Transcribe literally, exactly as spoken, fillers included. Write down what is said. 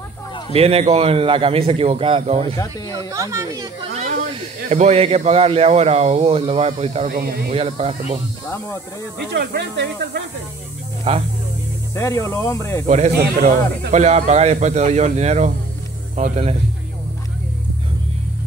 Viene con la camisa equivocada todo. Voy, hay que pagarle ahora o vos lo vas a depositar o cómo. O ya le pagaste vos. Vamos, tres, dos, al frente, viste al frente. ¿Ah? Serio, los hombres. Por eso, pero vos le vas a pagar y después te doy yo el dinero. No tenés.